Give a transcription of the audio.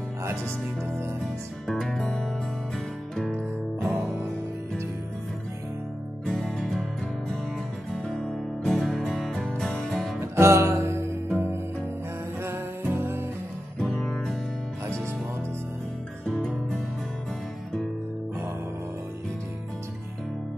I just need the things all you do for me. And I just want the things all you do to me.